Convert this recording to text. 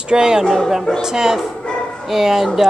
Stray on November 10th, and